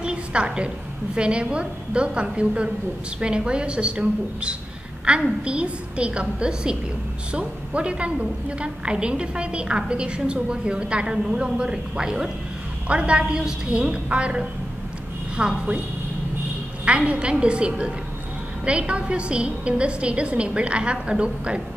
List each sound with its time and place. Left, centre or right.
0.0 s a sound: right
1.1 s a woman's voice: right
16.8 s a woman's voice: right